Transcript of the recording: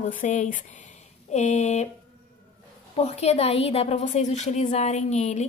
Vocês, porque daí dá pra vocês utilizarem ele.